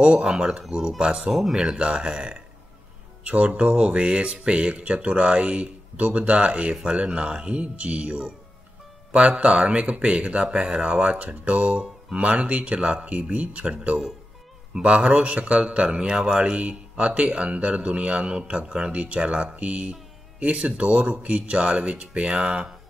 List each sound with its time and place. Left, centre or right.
0.2 s speech: centre
1.3 s speech: centre
1.6 s speech: right
3.3 s a man's voice: right
10.5 s speech: centre
10.8 s a man's voice: right